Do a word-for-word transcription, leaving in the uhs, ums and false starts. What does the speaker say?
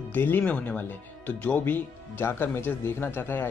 दिल्ली में होने वाले हैं। तो जो भी जाकर मैचेस देखना चाहता है।